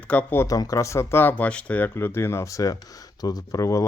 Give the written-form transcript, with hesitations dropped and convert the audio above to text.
Капотом красота, бачите, як людина все тут привела.